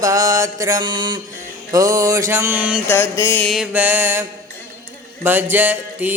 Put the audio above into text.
पात्रं पोषं तदेव भजति।